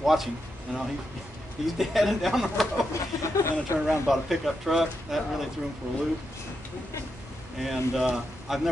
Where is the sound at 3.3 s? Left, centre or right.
Left.